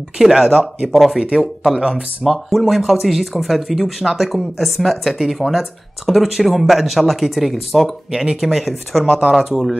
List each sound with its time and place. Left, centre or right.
0.2 s speech: centre
1.2 s speech: right
2.2 s speech: centre